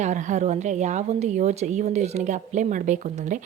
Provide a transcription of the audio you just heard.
ಅರ್ಹರು ಅಂದರೆ ಯಾವೊಂದು ಈ ಒಂದು ಯೋಜನೆಗೆ ಅಪ್ಲೈ ಮಾಡಬೇಕು ಅಂತಂದರೆ.